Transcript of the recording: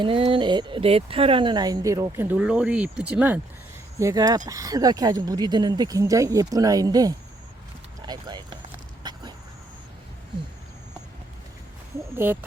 얘는 레타라는 아이인데 이렇게 놀놀이 이쁘지만 얘가 빨갛게 아주 물이 드는데 굉장히 예쁜 아이인데, 아이고 아이고 아이고. 레타.